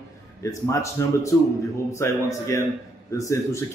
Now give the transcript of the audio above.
It's match number 2, the home side once again, the St. Lucia.